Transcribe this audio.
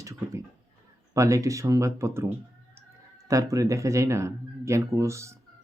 করবে, পারলে একটি সংবাদপত্র, তারপরে দেখা যায় না জ্ঞানকোষ।